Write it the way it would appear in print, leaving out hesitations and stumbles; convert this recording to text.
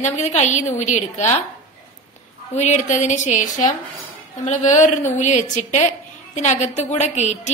നമുക്കിത് കയ്യിൽ നിന്ന് ഊരിയെടുക്കുക. ഊരിയെടുത്തതിന് ശേഷം നമ്മൾ വേറൊരു നൂല് വെച്ചിട്ട് ഇതിനകത്തു കൂടെ കയറ്റി.